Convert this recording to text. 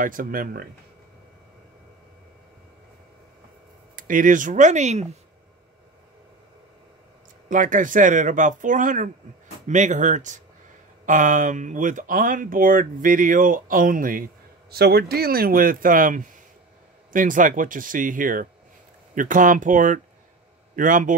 Of memory. It is running, like I said, at about 400 megahertz with onboard video only. So we're dealing with things like what you see here. Your COM port, your onboard.